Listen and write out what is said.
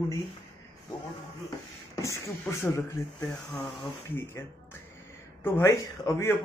नहीं, दो मिनट इसके ऊपर सर रख लेते हैं। हाँ अब ठीक है। तो भाई अभी।